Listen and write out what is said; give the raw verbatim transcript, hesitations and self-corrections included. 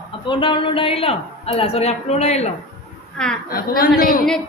അപ്പോൾ ഡൗൺലോഡ് ആയല്ലോ, അല്ല സോറി, അപ്ലോഡ് ആയല്ലോ. ആ. അപ്പൊ വന്നു.